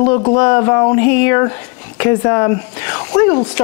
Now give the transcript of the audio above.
A little glove on here because we're gonna start.